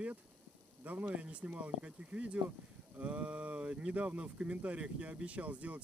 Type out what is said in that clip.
Привет! Давно я не снимал никаких видео. Недавно в комментариях я обещал сделать